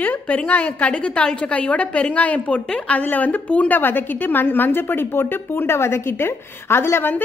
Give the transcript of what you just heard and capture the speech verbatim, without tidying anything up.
பெருங்காயம் கடுகு தாளிச்ச கையோட பெருங்காயம் போட்டு அதில் வந்து பூண்டை வதக்கிட்டு மண் மஞ்சப்பொடி போட்டு பூண்டை வதக்கிட்டு அதில் வந்து.